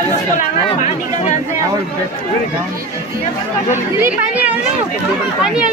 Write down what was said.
पानी।